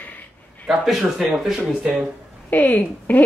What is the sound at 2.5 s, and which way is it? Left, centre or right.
Speech, left.